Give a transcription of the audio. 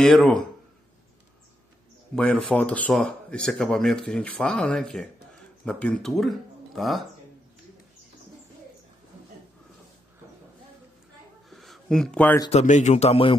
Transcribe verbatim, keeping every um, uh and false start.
Banheiro, banheiro falta só esse acabamento que a gente fala, né? Que é da pintura, tá? Um quarto também de um tamanho